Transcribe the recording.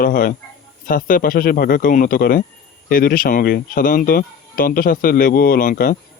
হয়। স্বাস্থ্যের পাশাপাশি ভাগ্যকেও উন্নত করে এই দুটি সামগ্রী। সাধারণত তন্ত্রশাস্ত্রে লেবু ও লঙ্কা।